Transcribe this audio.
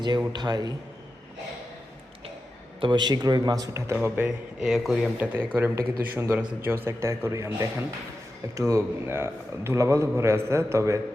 যে উঠাই, তবে শীঘ্রই মাছ উঠাতে হবে এই অ্যাকোয়ারিয়ামটাতে। অ্যাকোয়ারিয়ামটা কিন্তু সুন্দর আছে, জোস একটা অ্যাকোয়ারিয়াম। দেখেন একটু ধুলাবালু ভরে আছে, তবে।